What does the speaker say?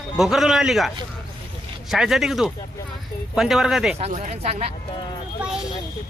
भोकरदनहून आली का? शाळेत जाते का तू? कोणत्या वर्गात आहे? सांग ना.